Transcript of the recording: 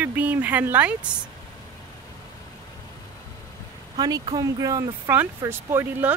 Beam headlights. Honeycomb grille in the front for a sporty look.